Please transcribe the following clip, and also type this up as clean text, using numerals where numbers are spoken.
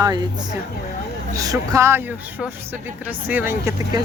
Шукаю, що ж собі красивеньке таке.